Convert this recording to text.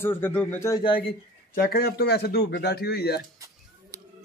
उठ के धूप में चली जाएगी। चेक करें, अब तो वैसे धूप में बैठी हुई है।